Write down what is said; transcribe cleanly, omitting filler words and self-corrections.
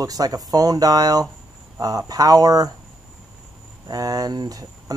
Looks like a phone dial, power, and